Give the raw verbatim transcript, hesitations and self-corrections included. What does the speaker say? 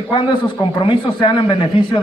Y cuando esos compromisos sean en beneficio.